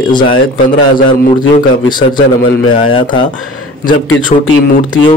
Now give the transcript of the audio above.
ज़ायद 15,000 मूर्तियों का विसर्जन अमल में आया था, जबकि छोटी मूर्तियों।